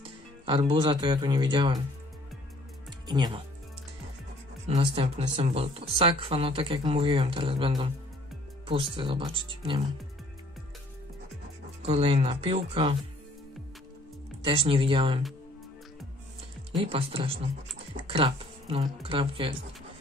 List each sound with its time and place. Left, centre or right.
0.0 s speech: centre
3.1 s speech: centre
4.6 s speech: right
11.8 s speech: right
14.4 s speech: centre
16.8 s speech: right